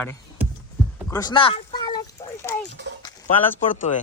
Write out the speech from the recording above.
कृष्णा पालाच पडतोय.